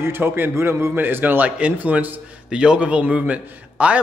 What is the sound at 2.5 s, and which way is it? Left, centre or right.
Speech, centre.